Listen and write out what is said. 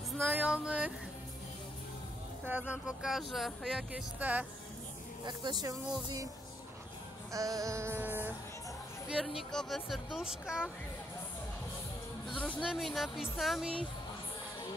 Znajomych. Teraz wam pokażę jakieś te, jak to się mówi, piernikowe serduszka z różnymi napisami.